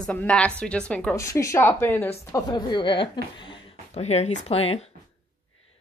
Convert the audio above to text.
It's a mess. We just went grocery shopping. There's stuff everywhere. But here he's playing.